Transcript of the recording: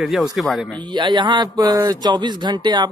Area, उसके बारे में। यहाँ 24 घंटे आप।